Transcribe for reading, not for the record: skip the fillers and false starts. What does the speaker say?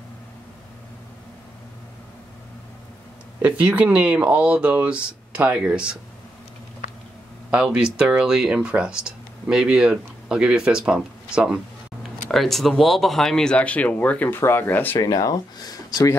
If you can name all of those tigers, I will be thoroughly impressed. Maybe I'll give you a fist pump, something. Alright, so the wall behind me is actually a work in progress right now. So we